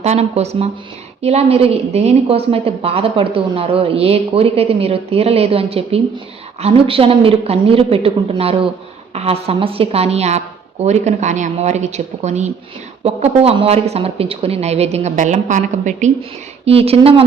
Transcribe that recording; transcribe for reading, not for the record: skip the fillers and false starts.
సంతానం కోసమా, ఇలా మీరు దేనికోసమైతే బాధపడుతూ ఉన్నారో, ఏ కోరికైతే మీరు తీరలేదు అని చెప్పి అనుక్షణం మీరు కన్నీరు పెట్టుకుంటున్నారో ఆ సమస్య కానీ ఆ కోరికను కానీ అమ్మవారికి చెప్పుకొని ఒక్క పువ్వు అమ్మవారికి సమర్పించుకొని నైవేద్యంగా బెల్లం పానకం పెట్టి ఈ చిన్న.